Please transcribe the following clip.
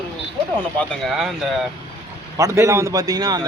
Photo ஒன்று பார்த்தேங்க. அந்த படத்தெல்லாம் வந்து பார்த்தீங்கன்னா அந்த.